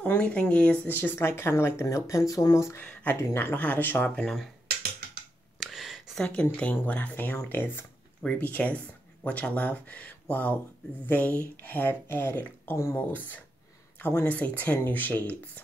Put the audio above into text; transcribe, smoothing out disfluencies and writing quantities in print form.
Only thing is, it's just like kind of like the milk pencil almost. I do not know how to sharpen them. Second thing, what I found is RubyKiss, which I love. Well, they have added almost, I want to say 10 new shades.